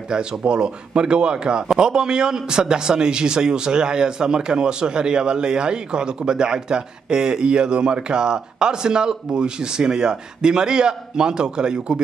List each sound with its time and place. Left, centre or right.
0.1 s a man's voice: right